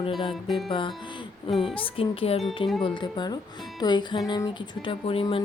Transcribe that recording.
রাখবে বা skin care routine বলতে পারো। তো এখানে আমি কিছুটা পরিমাণে।